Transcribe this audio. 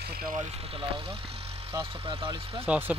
144 पे चला होगा, 745 पे। 700।